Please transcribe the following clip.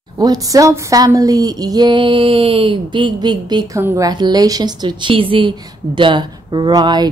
What's up, family? Yay! Big, big, big congratulations to Chizzy the Rider.